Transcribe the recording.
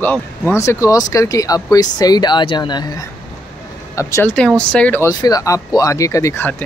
वहाँ से क्रॉस करके आपको इस साइड आ जाना है। अब चलते हैं उस साइड और फिर आपको आगे का दिखाते हैं।